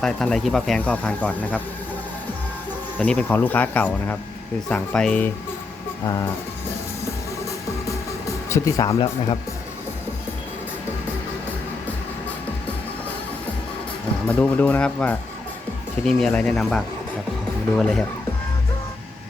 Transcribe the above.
ถ้าท่านใดคิดว่าแพงก็ผ่านก่อนนะครับ ตัวนี้เป็นของลูกค้าเก่านะครับ คือสั่งไป ชุดที่ 3 แล้วนะครับ มาดูนะครับว่า ชุดนี้มีอะไรแนะนำบ้างครับมาดูกันเลยครับ